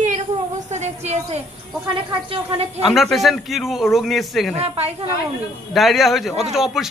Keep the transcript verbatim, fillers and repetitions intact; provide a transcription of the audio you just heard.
এরকম অবস্থা দেখছি এসে, ওখানে খাচ্ছে, ওখানে ফেলছে। আপনার পেশেন্ট কি রো- রোগ নিয়ে এসেছে এখানে? হ্যাঁ, পায়খানা বমি, ডায়রিয়া হয়েছে, অথচ অপরিষ্কার।